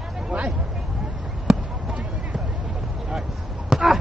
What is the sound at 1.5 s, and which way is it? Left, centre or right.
Basketball bounce, centre.